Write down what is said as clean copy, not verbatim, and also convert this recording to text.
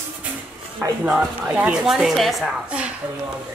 I can't stay in this house any longer.